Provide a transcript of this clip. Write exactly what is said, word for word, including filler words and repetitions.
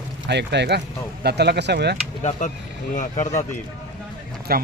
हा एकटा आहे का? हो. दाताला कसा आहे भैया? दातात करदात येईल. काम.